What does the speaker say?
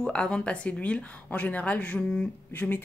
Avant de passer l'huile, en général, je mettais